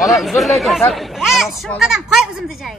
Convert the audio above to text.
Xola, uzr lekin sal. Shumqadam qo'y o'zimni joyiga.